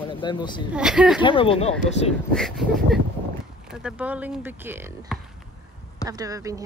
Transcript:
And then we'll see. The camera will know. They'll see. Let the bowling begin. I've never been here.